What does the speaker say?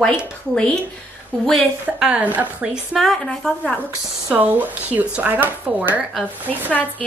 White plate with a placemat, and I thought that that looked so cute. So I got 4 of placemats.